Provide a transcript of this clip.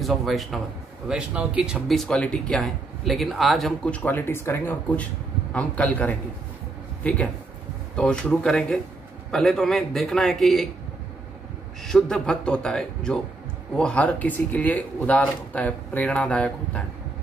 Of वैष्णव। वैष्णव की 26 quality क्या है, लेकिन आज हम कुछ क्वालिटीज करेंगे और कुछ हम कल करेंगे, ठीक है। तो शुरू करेंगे। पहले तो हमें देखना है कि एक शुद्ध भक्त होता है जो वो हर किसी के लिए उदार होता है, प्रेरणादायक होता है।